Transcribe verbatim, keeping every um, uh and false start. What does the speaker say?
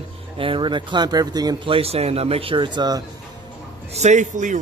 And we're gonna clamp everything in place and uh, make sure it's uh, safely.